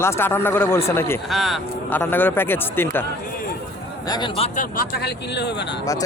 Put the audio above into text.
Last 58 করে বলছে নাকি? হ্যাঁ। 58 করে প্যাকেজ তিনটা। দেখেন, বাচ্চা বাচ্চা খালি কিনলে হবে না। বাচ্চা।